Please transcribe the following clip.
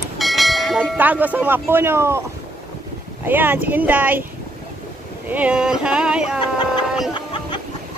Nagtago sa mga puno. Ayan, si Inday. Ayan, hi, Ann.